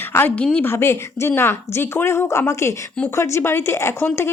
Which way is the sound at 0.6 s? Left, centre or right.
Left.